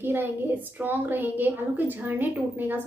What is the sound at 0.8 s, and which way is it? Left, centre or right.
A woman's voice, right.